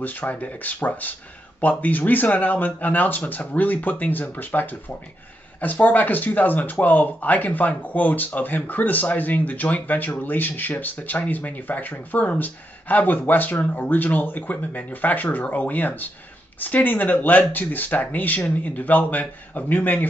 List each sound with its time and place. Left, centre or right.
0.0 s speech: left